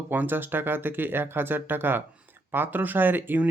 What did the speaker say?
50 টাকা থেকে 1000 টাকা। পাত্রসায়ের ইউনিয়ন।